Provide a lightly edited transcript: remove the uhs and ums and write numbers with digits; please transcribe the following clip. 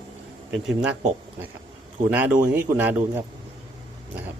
เป็นพิมพ์นาคปกนะครับกูนาดูอย่างนี้กูนาดูครับ นะครับ